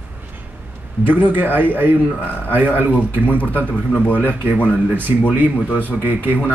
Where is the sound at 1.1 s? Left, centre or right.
Right.